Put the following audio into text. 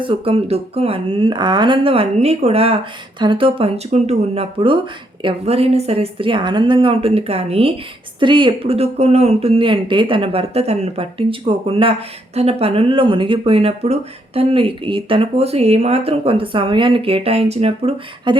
సుఖం, దుఃఖం, ఆనందం అన్నీ కూడా తనతో పంచుకుంటూ ఉన్నప్పుడు ఎవరైనా సరే స్త్రీ ఆనందంగా ఉంటుంది. కానీ స్త్రీ ఎప్పుడు దుఃఖంలో ఉంటుంది అంటే తన భర్త తనను పట్టించుకోకుండా తన పనుల్లో మునిగిపోయినప్పుడు, తన కోసం ఏమాత్రం కొంత సమయాన్ని కేటాయించినప్పుడు అది.